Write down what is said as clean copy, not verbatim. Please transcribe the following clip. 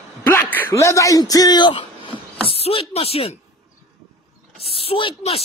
Black leather interior, sweet machine. Sweet machine.